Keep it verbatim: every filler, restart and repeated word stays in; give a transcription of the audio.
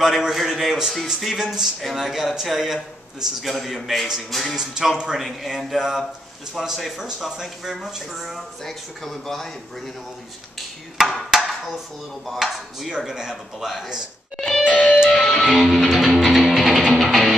Everybody, we're here today with Steve Stevens, and I gotta tell you, this is gonna be amazing. We're gonna do some TonePrinting, and uh, just wanna say first off, thank you very much for... Uh, Thanks for coming by and bringing all these cute little colorful little boxes. We are gonna have a blast. Yeah.